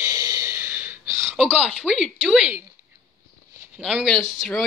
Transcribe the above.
Oh gosh, what are you doing? I'm gonna throw